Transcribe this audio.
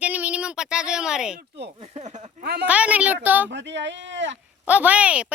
Minimum 50 જોઈએ મારે. કયો નહીં લૂંટતો? ઓ ભાઈ.